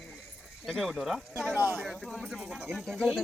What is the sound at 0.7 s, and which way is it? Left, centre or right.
Speech, centre.